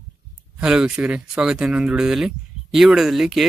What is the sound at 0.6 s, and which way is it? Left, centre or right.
Speech, right.